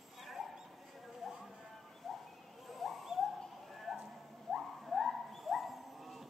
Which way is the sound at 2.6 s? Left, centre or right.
Centre.